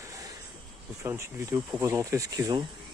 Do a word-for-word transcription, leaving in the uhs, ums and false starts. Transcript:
Je vais vous faire une petite vidéo pour présenter ce qu'ils ont.